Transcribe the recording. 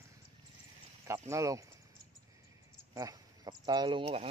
Cặp nó luôn. Cặp tơ luôn các bạn.